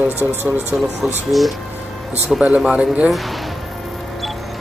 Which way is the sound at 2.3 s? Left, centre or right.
Right.